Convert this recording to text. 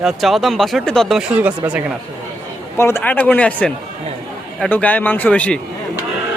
চাওয়া দাম 62, দরদামের সুযোগ আছে বেচা কেনার। পরবর্তী আরেকটা করে নিয়ে আসছেন, একটু গায়ে মাংস বেশি।